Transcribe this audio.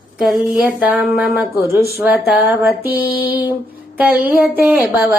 కల్యతాం మమ కురుష్వ తావతీ కల్యతే భవ.